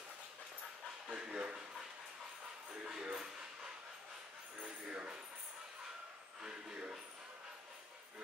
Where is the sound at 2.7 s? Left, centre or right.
Centre.